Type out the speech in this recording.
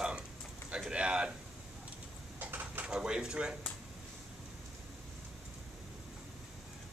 I could add my wave to it.